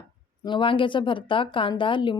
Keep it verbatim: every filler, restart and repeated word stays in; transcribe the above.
वांग्याचा भरता, कांदा, लिंबू.